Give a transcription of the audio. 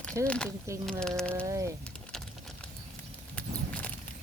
ชื่นจริงๆเลย